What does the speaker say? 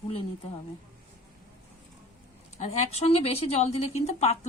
গুলে নিতে হবে। আর একসঙ্গে বেশি জল দিলে কিন্তু পাতলা।